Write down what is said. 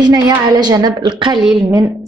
هنايا على جنب القليل من.